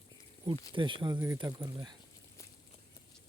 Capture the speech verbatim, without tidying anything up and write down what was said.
উঠতে সহযোগিতা করবে।